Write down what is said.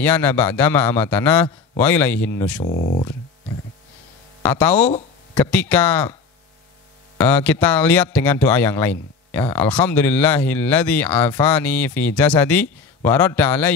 Ahyana ba'dama amatana wa ilaihin nusyur. Atau ketika kita lihat dengan doa yang lain, ya, alhamdulillahilladzi afani fi jasadi wa radda.